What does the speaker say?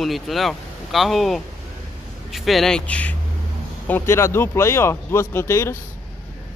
Bonito, né? Um carro diferente. Ponteira dupla aí, ó. Duas ponteiras.